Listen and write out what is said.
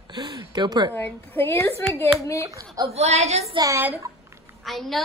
Go pray. Lord, please forgive me of what I just said. I know.